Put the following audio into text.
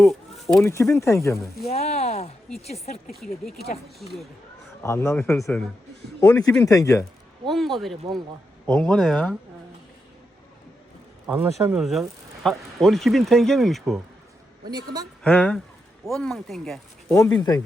Bu 12.000 tenge mi? Ya, içi sırtı киледі, эки жакты кийиледі. Anlamıyorum seni. 12.000 tenge. 10го берем, 10го. Ongo ne ya? Anlaşamıyoruz ya. Ha, 12.000 tenge miymiş bu? 12 мың? He. 10 000 теңге. 10.000 tenge.